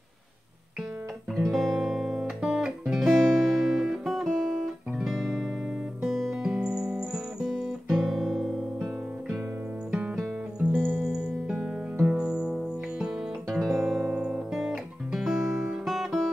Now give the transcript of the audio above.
(no speech)